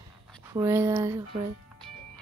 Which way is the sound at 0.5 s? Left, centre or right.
Centre.